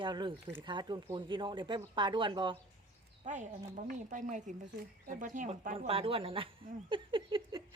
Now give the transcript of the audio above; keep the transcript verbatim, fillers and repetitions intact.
วลือขึ้นขาจุนพูนพี่น้องเดี๋ยวไปปลาด้วนบ่ ไปอันนั้นบ่มีไปเมื่อยถิ่มไปซื้อไปบ่แห้งปลา มันปลาด้วนน่ะนะ อืม